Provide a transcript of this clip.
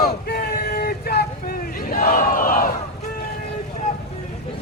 BJP.